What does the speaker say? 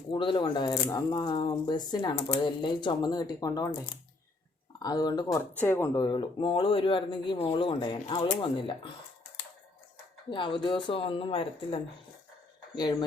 കൂടുതൽ കൊണ്ടുപോയായിരുന്നു. അമ്മ ബസ്സിനാണ് പോയത്. എല്ലാം ഈ ചുമന്ന് കെട്ടി കൊണ്ടുപോകണ്ടേ, അതുകൊണ്ട് കുറച്ചേ കൊണ്ടുപോയുള്ളൂ. മോള് വരുമായിരുന്നെങ്കിൽ മോള് കൊണ്ടുപോയാൻ, അവളും വന്നില്ല. ഈ അവധി ദിവസം ഒന്നും വരത്തില്ലെന്നേ. ഗവൺമെൻറ്.